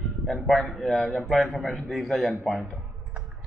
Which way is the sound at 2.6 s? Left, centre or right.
Centre.